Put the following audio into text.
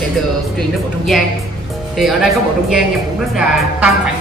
Sẽ được truyền đến bộ trung gian. Thì ở đây có bộ trung gian nhằm mục đích là tăng khoảng.